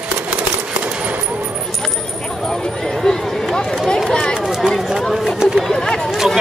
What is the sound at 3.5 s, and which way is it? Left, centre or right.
Run, centre.